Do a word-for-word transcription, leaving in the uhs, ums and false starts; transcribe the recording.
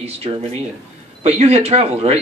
East Germany. And, but you had traveled, right?